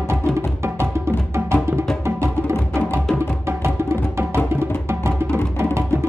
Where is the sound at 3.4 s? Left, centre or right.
Right.